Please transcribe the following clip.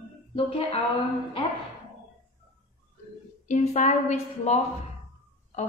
Look at our app. Inside with love.